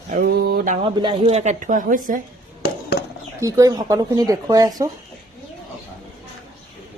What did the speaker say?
আৰু ডাঙৰ বিলাহীও কাটি থোৱা হৈছে। কি কৰিম সকলোখিনি দেখুৱাই আছোঁ।